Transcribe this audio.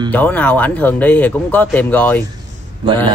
Chỗ nào ảnh thường đi thì cũng có tìm rồi. Vậy là.